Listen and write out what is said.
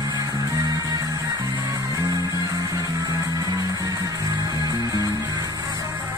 (no speech)